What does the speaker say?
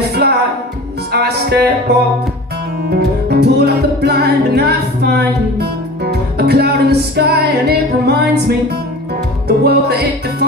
Flies, I step up, I pull up the blind and I find a cloud in the sky, and it reminds me the world that it defines.